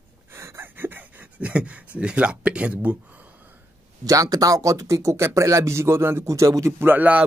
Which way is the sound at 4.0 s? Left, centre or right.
Right.